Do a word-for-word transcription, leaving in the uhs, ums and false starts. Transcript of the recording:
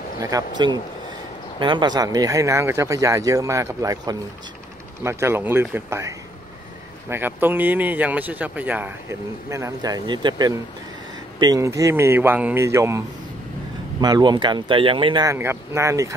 นะครับ ซึ่ง แม่น้ำป่าสักนี้ให้น้ำกับเจ้าพระยาเยอะมากครับหลายคน มักจะหลงลืมกันไป นะครับ ตรงนี้นี่ยังไม่ใช่เจ้าพระยาเห็นแม่น้ำใหญ่อย่างนี้จะเป็น ปิงที่มีวังมียม มารวมกัน แต่ยังไม่น่านครับน่านนี่